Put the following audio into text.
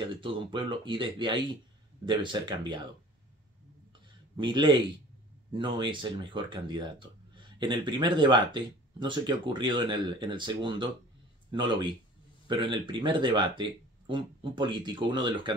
De todo un pueblo y desde ahí debe ser cambiado. Milei no es el mejor candidato. En el primer debate, no sé qué ha ocurrido en el segundo, no lo vi, pero en el primer debate, un político, uno de los candidatos,